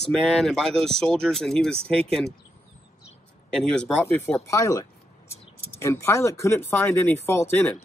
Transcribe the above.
Men and by those soldiers, and he was taken and he was brought before Pilate. And Pilate couldn't find any fault in him.